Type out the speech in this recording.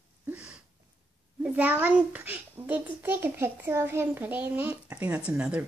Is that one? Did you take a picture of him putting it? I think that's another.